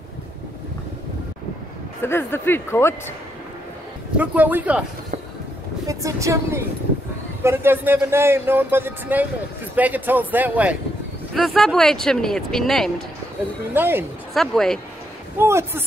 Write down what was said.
So this is the food court. Look what we got. It's a chimney, but it doesn't have a name. No one bothered to name it because Bagatelle's that way. The subway chimney, it's been named. Has it been named? Subway. Oh, it's the